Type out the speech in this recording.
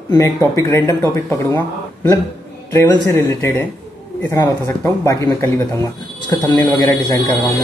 मैं एक topic, random topic पकड़ूंगा, मतलब ट्रेवल से रिलेटेड है, इतना बता सकता हूँ, बाकी मैं कल ही बताऊंगा। उसका थंबनेल वगैरह डिज़ाइन कर रहा हूँ मैं।